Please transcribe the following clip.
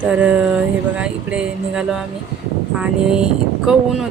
तर हे बघा, इकडे निघालो आम्ही आणि इतकं ऊन.